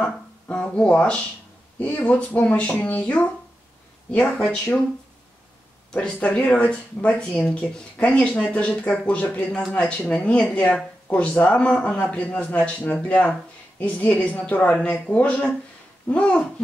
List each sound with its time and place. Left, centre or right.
0.0 s a woman's voice: centre
5.9 s a woman's voice: centre